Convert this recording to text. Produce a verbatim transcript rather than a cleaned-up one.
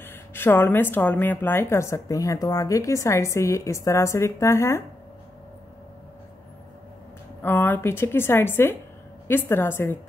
Shawl में, stall में apply कर सकते हैं। तो आगे की साइड से ये इस तरह से दिखता है और पीछे की साइड से इस तरह से दिखता है।